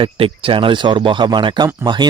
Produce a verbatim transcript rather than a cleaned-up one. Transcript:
Tech channel சார்பாக வணக்கம். மகேந்திரா.